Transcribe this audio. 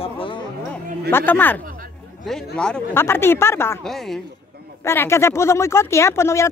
¿Va a tomar? Sí, claro. ¿Va a participar, va? Sí. Pero es que se puso muy con tiempo, no hubiera.